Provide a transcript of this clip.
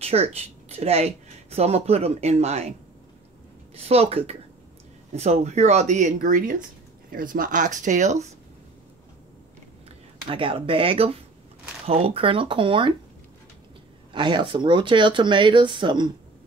Church today, so I'm gonna put them in my slow cooker. And so here are the ingredients. Here's my oxtails. I got a bag of whole kernel corn. I have some Rotel tomatoes, some